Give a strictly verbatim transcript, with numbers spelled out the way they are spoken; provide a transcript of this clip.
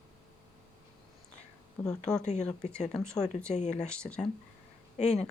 Budur, tortu yığıb bitirdim. Soyuducuya yerləşdirirəm. Eyni.